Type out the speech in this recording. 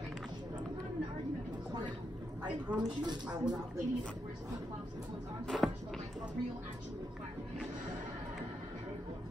I promise you, I will not leave. Idiot that wears flip-flops and quotes Entourage, but like a real actual clown.